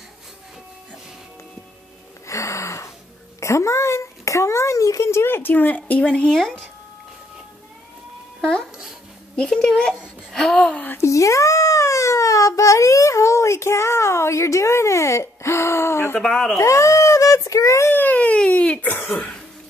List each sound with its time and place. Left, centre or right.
2.2 s gasp: left
3.3 s a sound: left
5.5 s speech: left
6.3 s speech: centre
8.4 s music: centre
9.4 s speech: centre
10.3 s a sound: centre
10.6 s speech: left
11.0 s a sound: left
16.2 s speech: centre
16.5 s a sound: left
17.8 s baby cry: left
18.1 s baby cry: left
18.9 s throat clearing: left